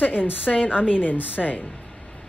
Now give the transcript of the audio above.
Insane, I mean insane.